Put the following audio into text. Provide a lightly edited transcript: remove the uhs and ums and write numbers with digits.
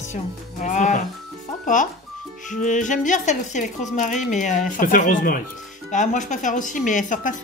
Voilà. Sympa. J'aime bien celle aussi avec rosemary, mais je préfère rosemary. Bah, moi, je préfère aussi, mais elle sort pas souvent.